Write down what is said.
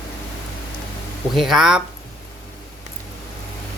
โอเคครับ